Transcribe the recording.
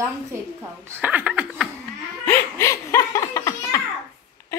გამხეთქავს.